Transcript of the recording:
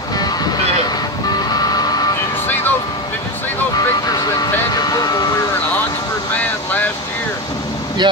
Did you see those pictures that Tanya put when we were in Oxford, man, last year? Yeah.